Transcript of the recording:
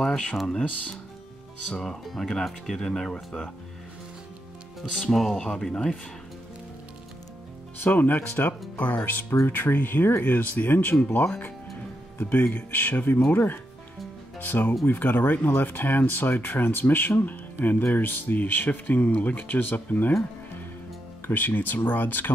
Flash on this, so I'm gonna have to get in there with a small hobby knife. So next up, our sprue tree here is the engine block, the big Chevy motor. So we've got a right and a left hand side transmission, and there's the shifting linkages up in there. Of course, you need some rods coming.